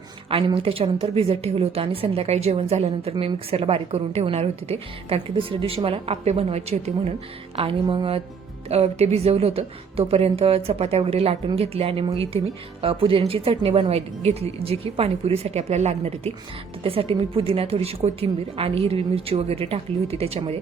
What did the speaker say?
आणि मग त्याच्यानंतर भिजत ठेवलं होतं आणि संध्याकाळी जेवण झाल्यानंतर मी मिक्सरला बारीक करून ठेवणार होते ते, कारण की दुसऱ्या दिवशी मला आप्पे बनवायचे होते म्हणून. आणि मग ते भिजवलं होतं तोपर्यंत चपात्या वगैरे लाटून घेतल्या आणि मग इथे मी पुदिन्याची चटणी बनवाय घेतली, जी की पाणीपुरीसाठी आपल्याला लागणार होती. तर त्यासाठी मी पुदिना, थोडीशी कोथिंबीर आणि हिरवी मिरची वगैरे टाकली होती त्याच्यामध्ये.